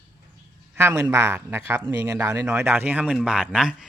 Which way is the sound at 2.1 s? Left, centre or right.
Right.